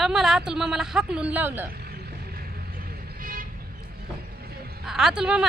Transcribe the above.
मला अतुल मामाला हाकलून लावलं. अतुल मामा.